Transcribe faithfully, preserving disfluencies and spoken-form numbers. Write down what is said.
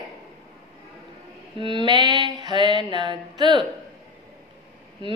मेहनत।